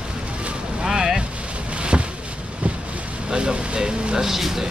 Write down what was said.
三个。来两块，来四块。